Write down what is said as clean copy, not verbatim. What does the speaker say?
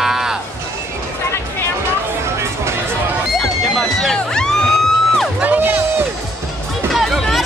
Is that a camera? Get my shirt.